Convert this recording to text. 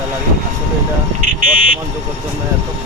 Gallery. আসলে এটা বর্তমান যুগের জন্য এত।